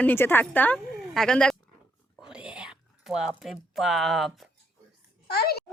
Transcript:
নিচে থাকতাম, এখন দেখ, ওরে বাপরে বাপ।